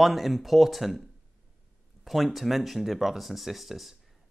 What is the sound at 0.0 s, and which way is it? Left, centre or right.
Speech, centre.